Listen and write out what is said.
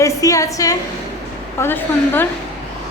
AC আছে, কত সুন্দর।